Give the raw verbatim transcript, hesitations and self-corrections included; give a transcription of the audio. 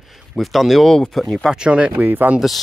We've done the oil, we've put a new battery on it, we've under